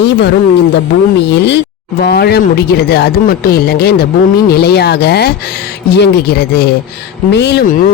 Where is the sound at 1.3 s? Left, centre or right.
Left.